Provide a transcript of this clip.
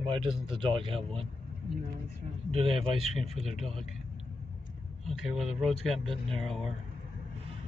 Why doesn't the dog have one? No, it's not. Do they have ice cream for their dog? Okay, well, the road's getting a bit narrower.